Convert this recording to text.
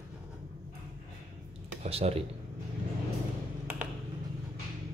Oh, sorry.